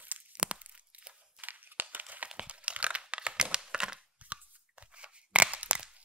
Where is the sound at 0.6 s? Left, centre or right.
Right.